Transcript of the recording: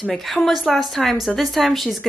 To make hummus last time, so this time she's